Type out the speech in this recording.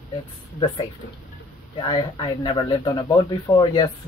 It's the safety. I never lived on a boat before. Yes,